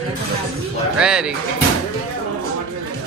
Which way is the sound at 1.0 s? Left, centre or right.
Centre.